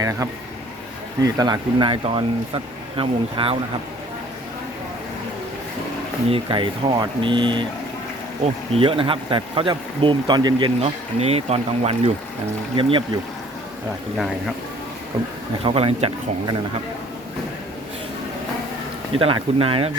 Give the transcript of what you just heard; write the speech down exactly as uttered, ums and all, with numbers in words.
นะครับ นี่ตลาดคุณนายตอนสักห้าโมงเช้านะครับ มีไก่ทอดมี โอ้มีเยอะนะครับ แต่เขาจะบูมตอนเย็นๆเนาะอันนี้ตอนกลางวันอยู่ยังเงียบๆอยู่ ตลาดคุณนายนะครับเขาเขากำลังจัดของกันนะครับ นี่ตลาดคุณนายนะ